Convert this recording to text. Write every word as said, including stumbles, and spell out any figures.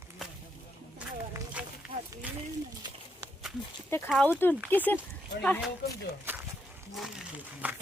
તે ખાવું તું ને કિશન.